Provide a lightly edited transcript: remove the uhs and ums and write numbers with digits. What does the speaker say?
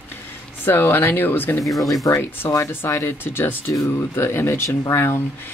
So, and I knew it was going to be really bright, so I decided to just do the image in brown.